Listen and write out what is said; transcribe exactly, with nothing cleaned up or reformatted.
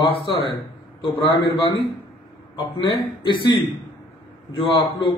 वास्ता है। तो बराए मेहरबानी अपने इसी जो आप लोग।